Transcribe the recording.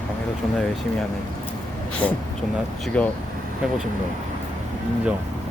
방에서 존나 열심히 하는 거 존나 죽여 패고 싶노. 인정.